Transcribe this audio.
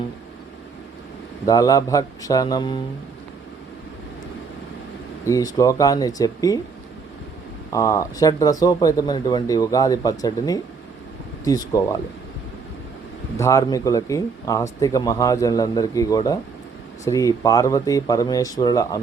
దళభక్షణం. ఈ శ్లోకాన్ని చెప్పి ఆ షడ్రసోపేతమైనటువంటి ఉగాది పచ్చడిని తీసుకోవాలి. ధార్మికులకి, ఆస్తిక మహాజనులందరికీ కూడా శ్రీ పార్వతీ పరమేశ్వరుల.